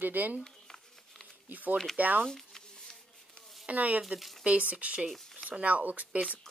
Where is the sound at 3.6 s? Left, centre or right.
Right.